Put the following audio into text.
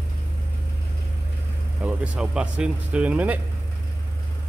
I've got this whole bus in to do in a minute.